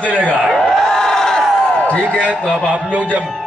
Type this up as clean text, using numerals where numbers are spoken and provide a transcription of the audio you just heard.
चलेगा। ठीक है, तो अब आप लोग जब।